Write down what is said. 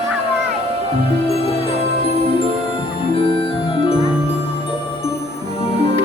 (no speech)